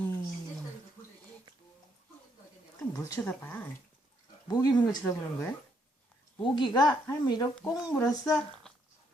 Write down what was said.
또 뭘 쳐다봐? 모기 문 거 쳐다보는 거야? 모기가 할머니를 꼭 물었어?